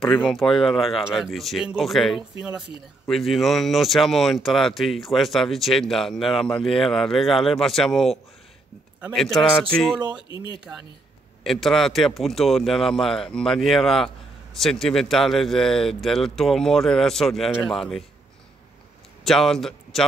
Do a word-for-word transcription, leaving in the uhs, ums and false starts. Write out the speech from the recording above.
Prima o poi verrà a galla, dici. Certo, Tengo Ok. duro fino alla fine. Quindi non, non siamo entrati in questa vicenda nella maniera legale, ma siamo A me interessa entrati, solo i miei cani. Entrati appunto nella ma- maniera sentimentale de- del tuo amore verso gli animali. Certo. Ciao, And- ciao.